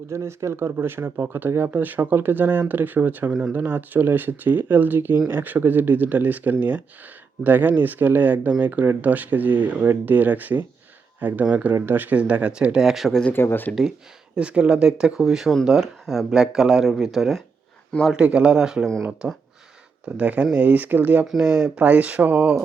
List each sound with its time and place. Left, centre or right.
0.1 s speech: right; by 13.1 s centre
13.3 s speech: left
14.3 s speech: centre
18.1 s speech: centre
19.2 s speech: right
21.2 s speech: centre